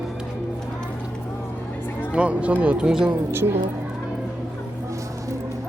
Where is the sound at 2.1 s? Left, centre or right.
Centre.